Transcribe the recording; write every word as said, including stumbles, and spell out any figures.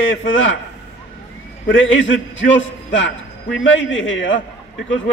Here for that. But it isn't just that. We may be here because we're